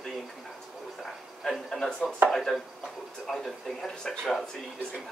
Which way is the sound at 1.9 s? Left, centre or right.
Centre.